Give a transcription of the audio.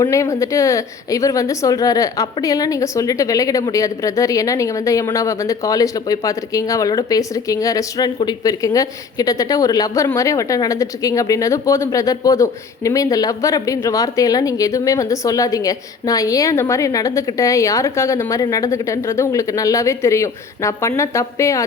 உடனே வந்துட்டு இவர் வந்து சொல்கிறாரு, அப்படியெல்லாம் நீங்கள் சொல்லிட்டு விலகிட முடியாது பிரதர். ஏன்னா நீங்கள் வந்து யமுனாவை வந்து காலேஜில் போய் பார்த்துருக்கீங்க, அவளோட பேசியிருக்கீங்க, ரெஸ்டாரண்ட் கூட்டிகிட்டு போயிருக்கீங்க, கிட்டத்தட்ட ஒரு லவ்வர் மாதிரி அவட்ட நடந்துட்டுருக்கீங்க அப்படின்னது. போதும் பிரதர் போதும், இனிமேல் இந்த லவ்வர் அப்படின்ற வார்த்தையெல்லாம் நீங்கள் எதுவுமே வந்து சொல்லாதீங்க. நான் ஏன் அந்த மாதிரி நடந்துக்கிட்டேன், யாருக்காக அந்த மாதிரி நடந்துக்கிட்டேன்றது உங்களுக்கு நல்லாவே தெரியும். நான் பண்ண தப்பே.